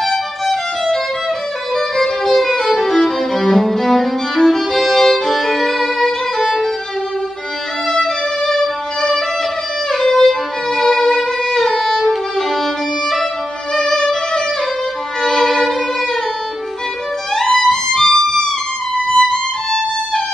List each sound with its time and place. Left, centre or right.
0.0 s violin: centre
2.6 s music: centre
6.3 s violin: centre
8.0 s music: centre
11.6 s violin: centre
13.7 s violin: centre
17.6 s music: centre
19.0 s music: left
19.3 s violin: centre